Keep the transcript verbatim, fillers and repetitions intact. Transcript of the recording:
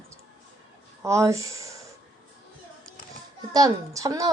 아휴. 일단 참나.